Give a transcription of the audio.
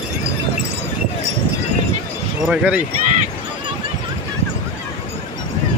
Gorai gari.